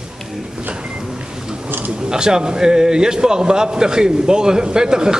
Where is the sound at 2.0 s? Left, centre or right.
Centre.